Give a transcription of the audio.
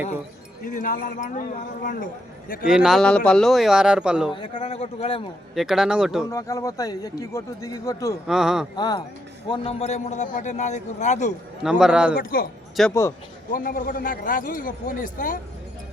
ఇది నాలుగు నాలుగు బండ్లు, ఇది ఆరు ఆరు బండ్లు. ఈ నాలుగు నాలుగు పళ్ళు, ఈ ఆరు ఆరు పళ్ళు. ఎక్కడైనా కొట్టు గళేమో. ఎక్కడన్నా కొట్టు. రెండు వంకలు పోతాయి, ఎక్కి కొట్టు, దిగి కొట్టు. ఫోన్ నంబర్ ఏముండదు అంటే నా దగ్గర రాదు. నంబర్ రాదు. కొట్టుకో. చెప్పు. ఫోన్ నంబర్ కొట్టు, నాకు రాదు. ఇక ఫోన్ ఇస్తా.